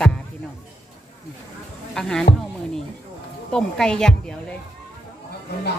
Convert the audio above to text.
ตาพี่น้อง อาหารเฮามื้อนี้ ต้มไก่อย่างเดียวเลย